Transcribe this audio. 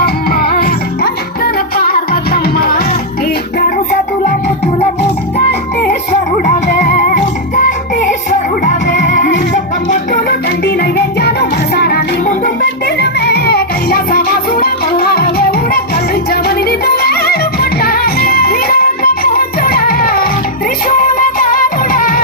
అమ్మ, పక్కన పార్వతమ్మ, ఇద్దరు సతుల ముద్దుల ముక్కంటేశ్వరుడవే, ముక్కంటేశ్వరుడవే. నిండొక్క పొద్దులు దండి నైవేద్యాలు మనసారా నీ ముందు పెట్టినమే. కైలాసవాసుడ కరుణాల దేవుడ కరుణించమని నిన్ను వేడుకుంటామే. త్రిలోక పూజ్యుడా, త్రిశూలధారుడా.